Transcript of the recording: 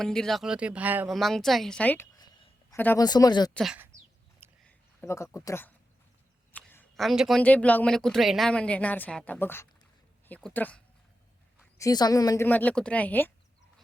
मंदिर दाखवलं ते बाहेर मागचं आहे साईड. आता आपण समोर जाऊ. चला. हे बघा कुत्रं. आमच्या कोणत्याही ब्लॉगमध्ये कुत्रं येणार म्हणजे येणारच आहे. आता बघा, हे कुत्रं श्री स्वामी मंदिरमधलं कुत्रं आहे हे.